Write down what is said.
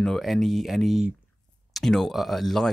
Any life.